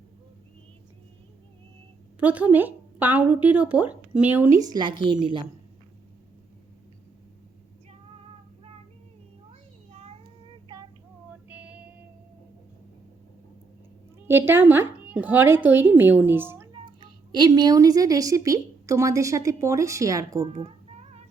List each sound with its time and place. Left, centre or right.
2.1 s speech: centre
4.6 s a woman's voice: centre
10.7 s female singing: centre
11.4 s female singing: centre
14.2 s a woman's voice: centre
20.5 s cat: right